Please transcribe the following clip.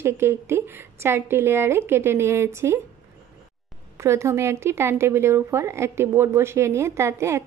কেকটি চারটি লেয়ারে কেটে নিয়েছি। প্রথমে একটি টার্ন টেবিলের উপর একটি বোর্ড বসিয়ে নিয়ে তাতে এক